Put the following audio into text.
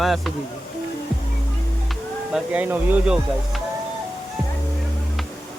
સુધી છે. બાકી અહીંનો વ્યૂ જો ગાઈસ.